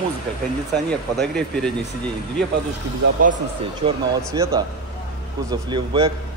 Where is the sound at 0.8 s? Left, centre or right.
Centre.